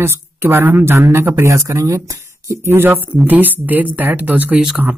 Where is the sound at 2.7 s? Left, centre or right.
Right.